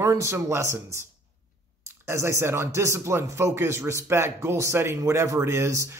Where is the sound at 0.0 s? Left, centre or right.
Right.